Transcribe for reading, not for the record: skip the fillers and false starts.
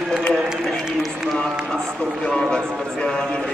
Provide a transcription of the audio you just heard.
Obě dnešní mužstva nastoupila ve speciální.